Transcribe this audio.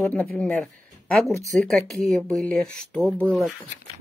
Вот, например, огурцы какие были, что было.